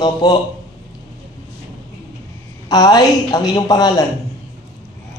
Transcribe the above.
Opo. Ay, ang inyong pangalan.